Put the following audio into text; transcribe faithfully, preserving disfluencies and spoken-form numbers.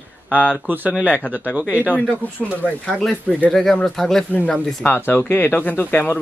আর খুচরা নিলে এক হাজার টাকা। ওকে, এটাও প্রিন্টটা খুব সুন্দর ভাই, থাগ লাইফ প্রিন্ট, এটাকে আমরা থাগ লাইফ প্রিন্ট নাম দিছি। আচ্ছা ওকে, এটাও কিন্তু ক্যামোর।